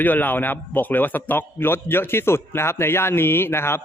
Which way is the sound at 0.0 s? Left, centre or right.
Left.